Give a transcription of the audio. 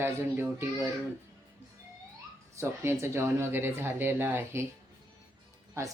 अजून ड्युटीवरून. स्वप्नीलचं जेवण वगैरे झालेलं आहे. आज.